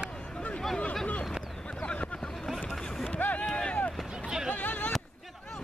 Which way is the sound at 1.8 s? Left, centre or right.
Left.